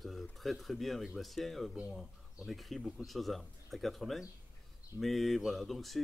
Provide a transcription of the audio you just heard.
Très très bien avec Bastien. Bon, on écrit beaucoup de choses à quatre mains. Mais voilà, donc.